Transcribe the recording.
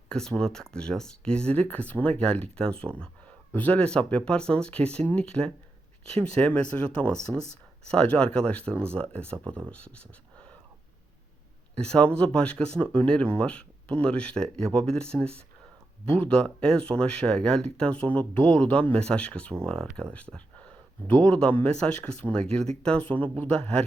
Kısmına tıklayacağız. Gizlilik kısmına geldikten sonra özel hesap yaparsanız kesinlikle kimseye mesaj atamazsınız. Sadece arkadaşlarınıza hesap atabilirsiniz. Hesabınıza başkasına önerim var. Bunları işte yapabilirsiniz. Burada en son aşağıya geldikten sonra doğrudan mesaj kısmı var arkadaşlar. Doğrudan mesaj kısmına girdikten sonra burada her